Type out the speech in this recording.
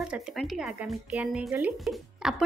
ସେଥିପାଇଁ ଟିକେ ଆଗାମୀ କେୟାର ନେଇଗଲି। ଆପଣ।